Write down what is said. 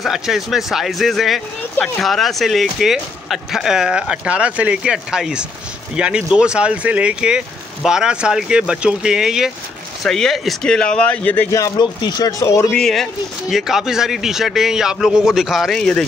अच्छा, इसमें साइजेस हैं 18 से लेके 28, यानी 2 साल से लेके 12 साल के बच्चों के हैं ये, सही है। इसके अलावा ये देखिए आप लोग टी शर्ट्स और भी हैं, ये काफ़ी सारी टी शर्टें हैं, ये आप लोगों को दिखा रहे हैं। ये देखिए।